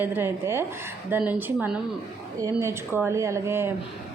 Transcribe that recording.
ఎదురైతే దాని నుంచి మనం ఏం నేర్చుకోవాలి, అలాగే.